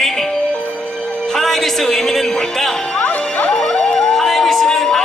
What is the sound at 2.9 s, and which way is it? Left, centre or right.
Music, left.